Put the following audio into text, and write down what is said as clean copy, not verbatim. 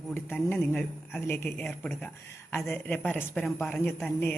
കൂടി തന്നെ നിങ്ങൾ അതിലേക്ക് ഏർപ്പെടുക. അത് പരസ്പരം പറഞ്ഞ് തന്നെ.